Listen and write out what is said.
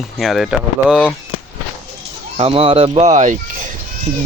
আর এটা হলো আমার বাইক।